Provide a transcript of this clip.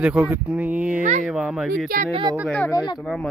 देखो कितनी अवाम आई हुई है, इतने लोग आए हुए हैं, इतना।